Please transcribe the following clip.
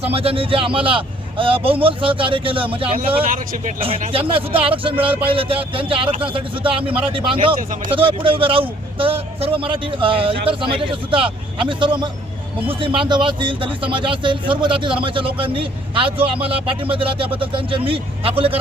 समाजाने जे आम्हाला बहुमोल सहकार्य केलं, म्हणजे आमचं त्यांना सुद्धा आरक्षण मिळायला पाहिजे. त्यांच्या आरक्षणासाठी सुद्धा आम्ही मराठी बांधव सदैव पुढे उभे राहू. तर सर्व मराठी इतर समाजाचे सुद्धा आम्ही सर्व मुस्लिम बांधव असतील, दलित समाज असेल, सर्व जाती धर्माच्या लोकांनी आज जो आम्हाला पाठिंबा दिला त्याबद्दल त्यांचे मी अकोलेकर.